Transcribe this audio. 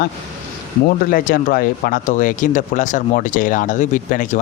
3 லட்சம் ரூபாய் பணத்தொகைக்கு இந்த பிளஸர் மோட்டர் சைக்கிளானது விற்பனைக்கு.